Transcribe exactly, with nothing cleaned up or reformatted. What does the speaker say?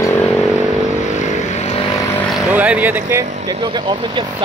तो गाइस ये देखें के पी ओ के ऑफिस के।